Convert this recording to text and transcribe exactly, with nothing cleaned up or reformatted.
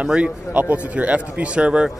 Memory, uploads it to your F T P server.